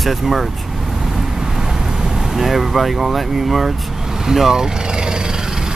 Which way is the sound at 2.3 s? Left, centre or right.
Centre.